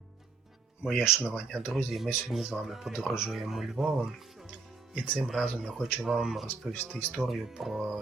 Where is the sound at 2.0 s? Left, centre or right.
Centre.